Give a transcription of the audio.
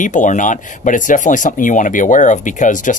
People or not, but it's definitely something you want to be aware of, because just